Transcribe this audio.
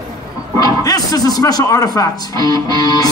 This is a special artifact.